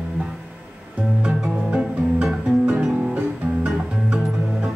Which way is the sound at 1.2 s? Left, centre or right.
Centre.